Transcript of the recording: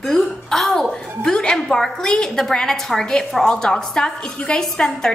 Boot and Barkley, the brand at Target for all dog stuff. If you guys spend